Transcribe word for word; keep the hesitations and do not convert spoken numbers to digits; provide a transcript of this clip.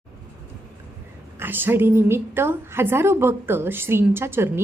आषाढी निमित्त हजारो भक्त श्रींच्या चरणी.